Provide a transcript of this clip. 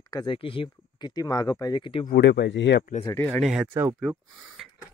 इतकाच आहे की ही किती मागं पाहिजे, किती पुढे पाहिजे हे आपल्यासाठी. आणि ह्याचा उपयोग.